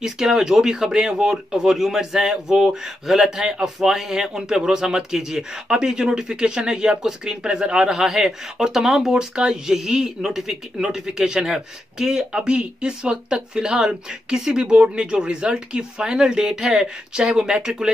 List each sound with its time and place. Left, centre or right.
0.0 s speech: centre
8.1 s speech: centre
9.1 s speech: right
9.5 s speech: centre